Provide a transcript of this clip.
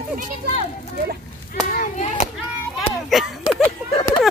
Make it loud.